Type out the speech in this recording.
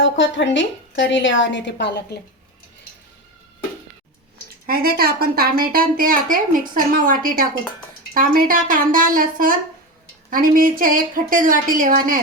लवकर थंडी करी लेवाने ते पालकले. आहे का आपण टामेटा ते आता मिक्सरमा वाटी टाकू. टामेटा, कांदा, लसण आणि मिरच्या एक खट्टेच वाटी लेवाने.